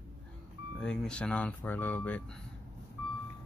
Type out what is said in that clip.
The ignition on for a little bit.